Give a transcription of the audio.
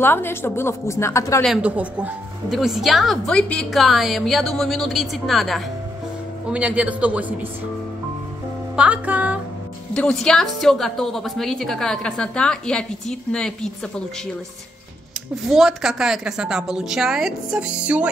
Главное, чтобы было вкусно. Отправляем в духовку. Друзья, выпекаем. Я думаю, минут 30 надо. У меня где-то 180. Пока! Друзья, все готово. Посмотрите, какая красота и аппетитная пицца получилась. Вот какая красота получается. Все.